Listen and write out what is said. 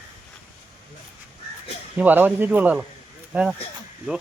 ഇനി വല വലിച്ചിട്ട് കൊള്ളാമല്ലോ. ഏതാ?